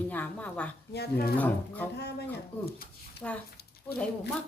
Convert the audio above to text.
ย่ามาว่า ย่าท่า เขา ย่าท่ามาหยัง เออ ว่าผู้ใดบ่มา